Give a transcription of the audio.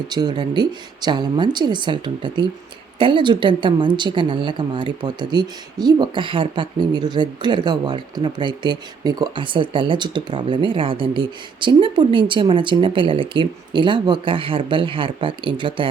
చూడండి, చాలా మంచి రిజల్ట్ ఉంటుంది. తెల్ల జుట్టు అంతా మంచిగా నల్లగా మారిపోతుంది. ఈ ఒక్క హెయిర్ ప్యాక్ని మీరు రెగ్యులర్గా వాడుతున్నప్పుడైతే మీకు అసలు తెల్ల జుట్టు ప్రాబ్లమే రాదండి. చిన్నప్పటి నుంచే మన చిన్నపిల్లలకి ఇలా ఒక herbal hair pack ఇంట్లో తయారు.